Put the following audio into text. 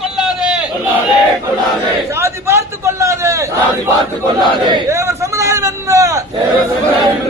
கொள்ளாதே, சாதி பார்த்து கொள்ளாதே, தேவர் சமுதாயம் என்ன?